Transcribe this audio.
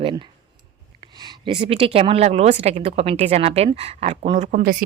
রেসিপিটি কেমন লাগলো সেটা কিন্তু কমেন্টে জানাবেন। আর কোনো রকম রেসিপি।